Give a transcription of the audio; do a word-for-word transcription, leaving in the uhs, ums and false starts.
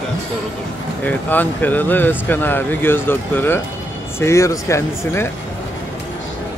Korunur. Evet, Ankaralı Özkan abi, göz doktoru. Seviyoruz kendisini.